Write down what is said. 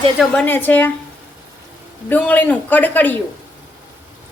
જે જો બને છે ડુંગળીનું કડકડિયું.